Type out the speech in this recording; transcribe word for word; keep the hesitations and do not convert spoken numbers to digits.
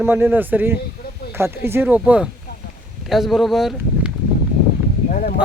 मान्य नर्सरी, खात्रीची रोपं, त्याचबरोबर.